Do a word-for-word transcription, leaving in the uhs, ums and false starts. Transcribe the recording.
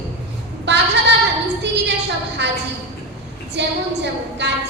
বাঘা বাঘা মিস্ত্রিরা সব হাজির। যেমন যেমন কাজ।